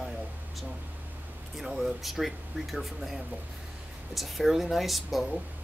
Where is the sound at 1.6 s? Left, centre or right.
Centre.